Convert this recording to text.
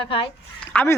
খাই। আমি।